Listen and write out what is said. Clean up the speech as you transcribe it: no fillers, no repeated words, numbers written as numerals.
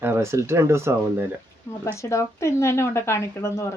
Result 2 ദിവസം ആവും എന്തായാലും. പക്ഷെ ഡോക്ടർ ഇന്ന് തന്നെ കൊണ്ട് കാണിക്കണം എന്ന് പറഞ്ഞു.